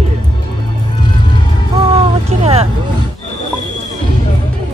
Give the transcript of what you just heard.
あー、綺麗。